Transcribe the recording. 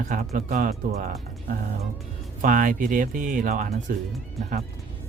นะครับ แล้วก็ตัว ไฟล์ PDF ที่เราอ่านหนังสือนะครับ